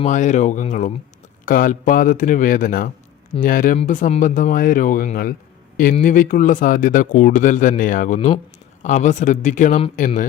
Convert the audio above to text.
രോഗങ്ങളും കാൽപാദത്തിന് വേദന, ഞരമ്പ് സംബന്ധമായ രോഗങ്ങൾ എന്നിവയ്ക്കുള്ള സാധ്യത കൂടുതൽ തന്നെയാകുന്നു. അവ ശ്രദ്ധിക്കണം എന്ന്.